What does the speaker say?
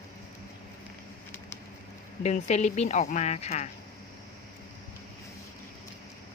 ดึงเส้นริบบิ้นออกมาค่ะ